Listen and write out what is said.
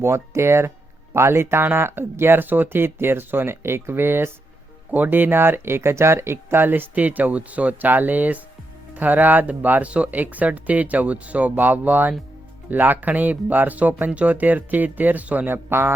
72, Palitana 1100થી 1321, Kodinar 1041થી 1440, Tharad 1261થી 1452, Lakhani 1275થી 1305.